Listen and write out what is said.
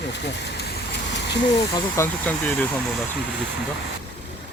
없고 신호 가속 단속 장비에 대해서 한번 말씀드리겠습니다.